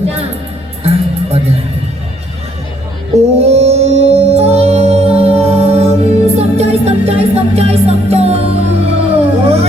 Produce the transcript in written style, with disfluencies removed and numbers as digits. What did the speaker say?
จ้า อ่ะบัดนี้ โอ้ โอม สมใจ สมใจ สมใจ สมใจ โอ้